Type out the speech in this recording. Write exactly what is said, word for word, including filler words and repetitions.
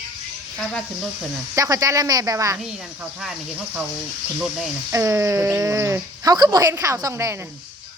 ป้าป้าขึ้นรถเพิ่นน่ะ เจ้าเข้าใจแล้วแม่แบบว่า อันนี้นั่นเขาท่านี่เห็นเขาเขาขึ้นรถได้นะ เออเขาคือบ่เห็นข่าวซ่องได้นะ